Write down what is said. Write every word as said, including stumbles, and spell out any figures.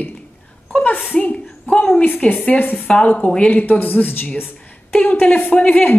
Como assim? Como me esquecer se falo com ele todos os dias? Tem um telefone vermelho.